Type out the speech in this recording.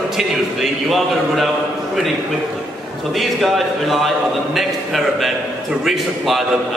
Continuously, you are going to run out pretty quickly. So these guys rely on the next pair of men to resupply them.